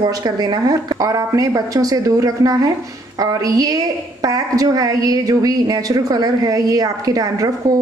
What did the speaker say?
Wash कर देना है और आपने बच्चों से दूर रखना है। और ये पैक जो है, ये जो भी नेचुरल कलर है, ये आपके डैंड्रफ को